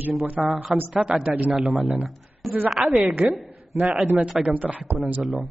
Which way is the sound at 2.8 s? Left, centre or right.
Right.